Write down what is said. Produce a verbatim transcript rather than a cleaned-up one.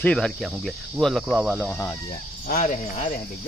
भर के होंगे। वो लकवा वाला वहाँ आ गया, आ रहे हैं आ रहे हैं भैया।